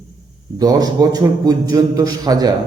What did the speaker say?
10 বছর পর্যন্ত সাজা।